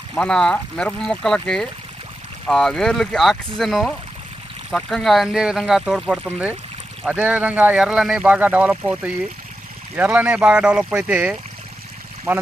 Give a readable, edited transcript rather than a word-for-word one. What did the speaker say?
మన మిరప మొక్కలకి ఆ వేర్లకి ఆక్సిజను చక్కగా అందే విధంగా తోడ్పడుతుంది. అదేవిధంగా ఎర్రలనేవి బాగా డెవలప్ అవుతాయి. ఎర్రలనేవి బాగా డెవలప్ అయితే మన